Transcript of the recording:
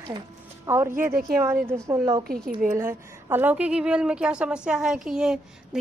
है। और ये देखिए हमारी दोस्तों लौकी की बेल है। और लौकी की बेल में क्या समस्या है कि ये।